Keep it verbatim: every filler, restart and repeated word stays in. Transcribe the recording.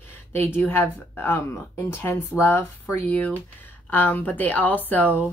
They do have um, intense love for you, um, but they also